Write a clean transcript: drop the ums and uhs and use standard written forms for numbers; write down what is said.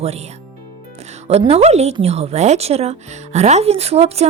Одного літнього вечора грав він з хлопцями.